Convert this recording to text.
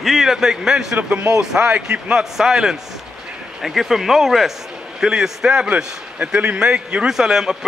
He that make mention of the Most High keep not silence, and give him no rest till he establish and till he make Jerusalem a